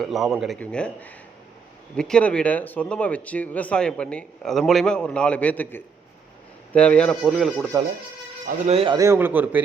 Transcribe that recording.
லாபம் கிடைக்குங்க. விற்கிற வீடை சொந்தமாக வச்சு விவசாயம் பண்ணி அதன் மூலிமா ஒரு 4 பேர்த்துக்கு தேவையான பொருள்களை கொடுத்தாலே அதில் அதே உங்களுக்கு ஒரு பெரிய.